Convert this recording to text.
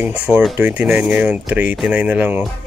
429 ngayon, 389 na lang oh.